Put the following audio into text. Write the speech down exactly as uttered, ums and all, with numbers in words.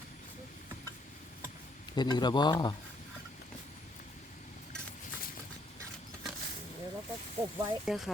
เห็นอีกแล้วบ่ เดี๋ยวเราก็กบไว้นะคะ